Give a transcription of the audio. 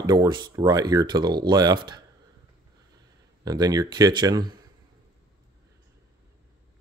Doors right here to the left. And then your kitchen.